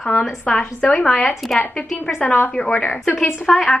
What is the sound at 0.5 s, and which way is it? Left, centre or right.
Speech, left.